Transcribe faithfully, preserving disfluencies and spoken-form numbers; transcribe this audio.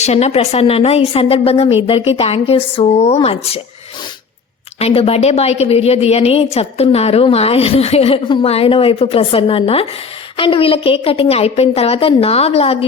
అన్న, ప్రసన్న అన్న, ఈ సందర్భంగా మీ ఇద్దరికి thank you so much. And birthday బాయ్కి వీడియో తీయని చెప్తున్నారు మా ఆయన మా ఆయన వైపు ప్రసన్న అన్న. అండ్ వీళ్ళ కేక్ కటింగ్ అయిపోయిన తర్వాత నా వ్లాగ్.